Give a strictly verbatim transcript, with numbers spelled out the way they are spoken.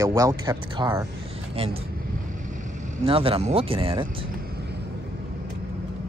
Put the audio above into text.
A well-kept car, and now that I'm looking at it,